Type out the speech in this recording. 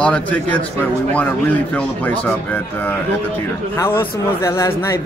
Lot of tickets, but we want to really fill the place up at the theater. How awesome was that last night?